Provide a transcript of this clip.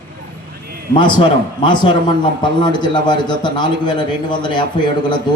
మాచవరం మండలం పల్నాడు జిల్లా వారి జత 4250 అడుగుల.